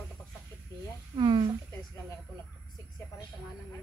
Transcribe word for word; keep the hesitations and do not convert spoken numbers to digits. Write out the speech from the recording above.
Pagsakit niya. Mm. Sakit na sila nga katong nagtoxic siya pare sa manang.